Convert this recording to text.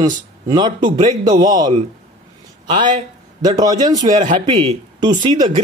Not to break the wall. The Trojans were happy to see the